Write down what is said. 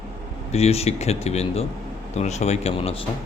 প্রিয় শিক্ষার্থীবৃন্দ, তোমরা সবাই কেমন আছো?